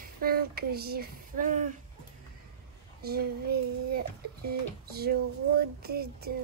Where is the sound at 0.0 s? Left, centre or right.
Centre.